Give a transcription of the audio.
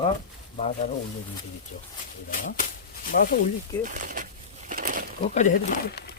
마사를 올려주면 되겠죠. 여기다가 마사 올릴게요. 그것까지 해드릴게요.